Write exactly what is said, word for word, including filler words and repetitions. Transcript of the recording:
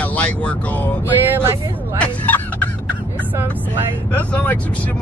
Light work on. Like, yeah, like it's light. It's something slight. That sounds like some shit.